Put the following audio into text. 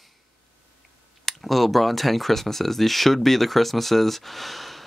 The LeBron 10 Christmases. These should be the Christmases.